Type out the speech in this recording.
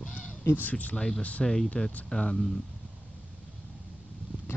Ipswich Labour say that.